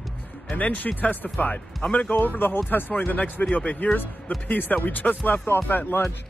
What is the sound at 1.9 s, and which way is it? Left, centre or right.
Speech, left.